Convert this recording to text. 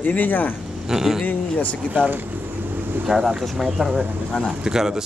Ininya, ini ya sekitar 300 meter ke sana. 300.